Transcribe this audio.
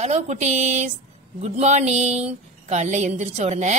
Hello குட்டீஸ், good morning. காலைல எந்திரிச்ச உடனே.